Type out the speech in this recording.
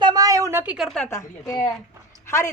એવું નક્કી કરતા હતા કે હારી.